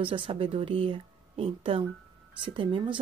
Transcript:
A sabedoria, então, se tememos